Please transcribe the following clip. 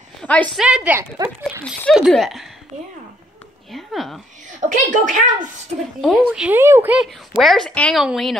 I said that. I said that. Yeah. Yeah. Okay, go count, stupid idiot. Okay. Where's Angelina?